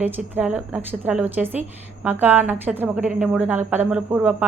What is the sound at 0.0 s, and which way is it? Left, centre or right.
A woman's voice, centre.